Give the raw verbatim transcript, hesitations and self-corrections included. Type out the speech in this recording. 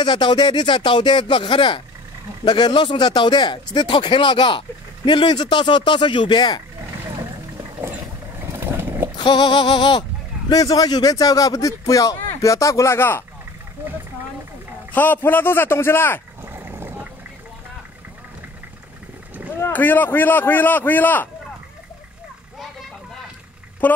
在倒的，你在倒的那个哈的，那个老宋在倒的，这里掏坑了，嘎，你轮子打扫打扫右边。好好好好好，轮子往右边走，嘎，不得不要不要打过来，嘎。好，铺了都在动起来。可以了，可以了，可以了，可以了。铺了。